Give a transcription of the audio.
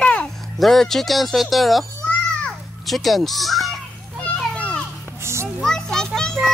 There are chickens right there, oh. Chickens.